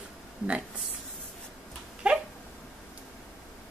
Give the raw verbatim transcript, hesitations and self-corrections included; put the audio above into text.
Nights. Okay.